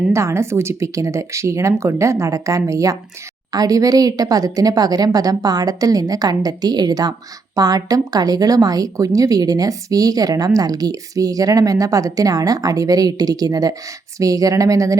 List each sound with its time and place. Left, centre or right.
0.1 s speech: right